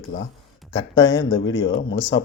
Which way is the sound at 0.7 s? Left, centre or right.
Centre.